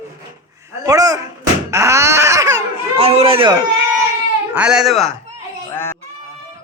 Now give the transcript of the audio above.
પડો. આ હુરા દો, આ લે દેવા.